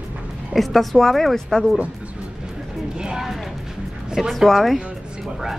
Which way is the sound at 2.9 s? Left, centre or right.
Centre.